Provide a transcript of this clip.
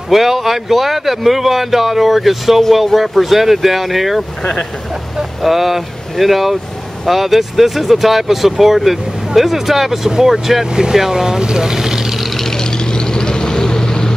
Well, I'm glad that MoveOn.org is so well represented down here. You know, this is the type of support Chet can count on. So.